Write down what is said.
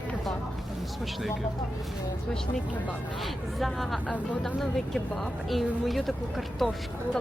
Кебаб. Смачний кебаб. Смачний кебаб. За Богдановий кебаб і мою таку картошку.